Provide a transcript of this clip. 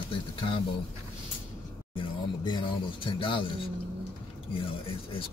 I think the combo, you know, I'm being almost $10, you know, it's.